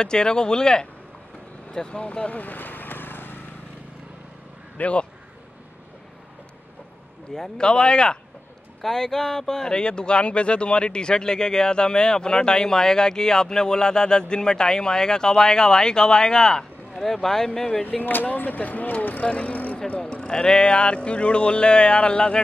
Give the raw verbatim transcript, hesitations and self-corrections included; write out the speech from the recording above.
चेहरे को भूल गए? चश्मा उतारो। देखो। ध्यान नहीं। कब आएगा? का आएगा अपन? अरे ये दुकान पे से तुम्हारी टी शर्ट लेके गया था मैं, अपना टाइम आएगा कि आपने बोला था दस दिन में टाइम आएगा, कब आएगा भाई, कब आएगा? अरे भाई मैं वेल्डिंग वाला हूँ, मैं चश्मा उसका नहीं हूँ, टी शर्ट वाला। अरे यार क्यों झूठ बोल रहे हो यार, अल्लाह से।